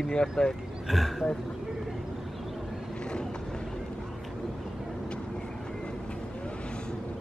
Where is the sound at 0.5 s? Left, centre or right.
Centre.